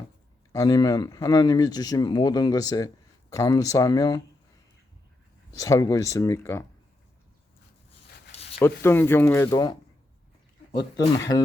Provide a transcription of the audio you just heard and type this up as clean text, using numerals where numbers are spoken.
아니면 하나님이 주신 모든 것에 감사하며 살고 있습니까? 어떤 경우에도 어떤